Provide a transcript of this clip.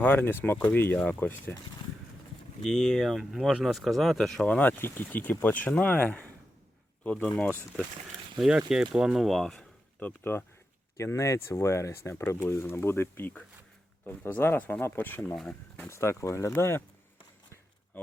Гарні смакові якості. І можна сказати, що вона тільки-тільки починає плодоносити. Ну, як я і планував. Тобто кінець вересня приблизно буде пік. Тобто зараз вона починає. Ось так виглядає.